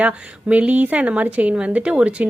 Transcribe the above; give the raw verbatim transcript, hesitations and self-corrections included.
மெலிசாக இந்த மாதிரி செயின் வந்துட்டு ஒரு சின்ன.